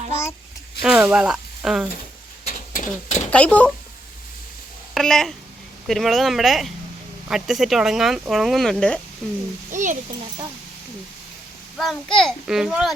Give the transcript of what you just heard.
ആ വള. ആ ആ. കൈ പോ അല്ലേ? കുരുമുളക് നമ്മുടെ അടുത്ത സെറ്റ് ഉണങ്ങുന്നുണ്ട്. ഇനി എടുക്കണ്ട കേട്ടോ. അപ്പൊ നമുക്ക് കുരുമുളക്.